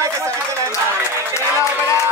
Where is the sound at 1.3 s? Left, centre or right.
Left.